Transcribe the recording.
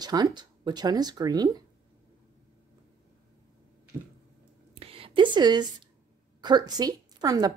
Hunt. Witch Hunt is green. This is Curtsy from the